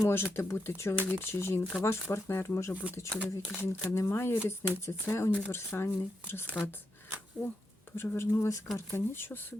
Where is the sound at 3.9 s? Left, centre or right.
Left.